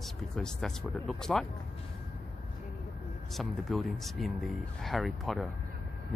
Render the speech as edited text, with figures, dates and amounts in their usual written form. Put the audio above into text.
Because that's what it looks like. Some of the buildings in the Harry Potter.